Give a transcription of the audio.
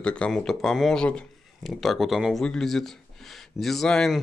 Это кому-то поможет. Вот так вот оно выглядит. Дизайн.